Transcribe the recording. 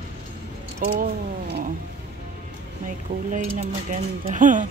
Oh, may kulay na maganda.